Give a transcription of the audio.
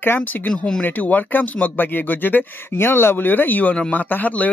Crimes against humanity, war crimes Mog bagiye goijjé dé, yíanolla buliyóre UN or matahát loi.